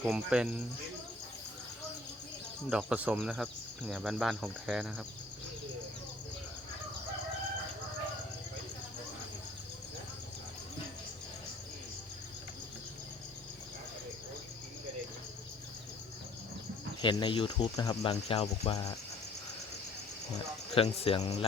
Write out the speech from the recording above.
ผมเป็น ดอกผสมนะครับ เนี่ยบ้านๆของแท้นะครับ เห็นใน YouTube นะครับ บางเจ้าบอกว่า เครื่องเสียง